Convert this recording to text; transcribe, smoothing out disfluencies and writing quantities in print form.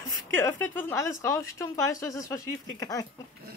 geöffnet wird und alles rausstürmt, weißt du, es ist was schief gegangen.